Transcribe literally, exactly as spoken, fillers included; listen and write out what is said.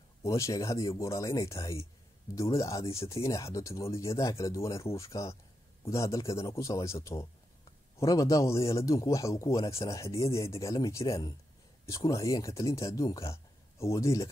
Una sheega had iyo gooraale inay tahay dowlad caadaysatay inay xaddo teknolojiyadaha kala duwan ee Ruushka, gudaha dalkeedana ku samaysato. Horeba daawadayaal, adduunku waxa uu ku wanaagsanaa xilliyadii ay dagaalami jireen iskuna hayeen ka talinta adduunka awoodihii.